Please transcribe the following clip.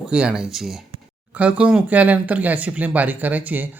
उकळी आणायची आहे. खळखळून उकळी आल्यानंतर गॅसची फ्लेम बारीक करायची आहे.